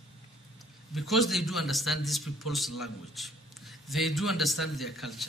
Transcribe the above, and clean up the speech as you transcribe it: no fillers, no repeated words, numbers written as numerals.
Because they do understand these people's language. They do understand their culture.